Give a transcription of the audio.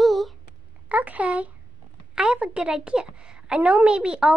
Me? Okay. I have a good idea. I know maybe all